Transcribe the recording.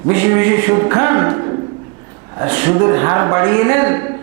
বেশি বেশি সুদ খান আর সুদের হার বাড়িয়ে নেন।